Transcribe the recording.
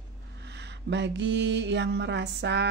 Bagi yang merasa